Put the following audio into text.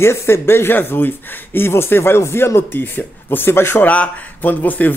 Receber Jesus. E você vai ouvir a notícia. Você vai chorar quando você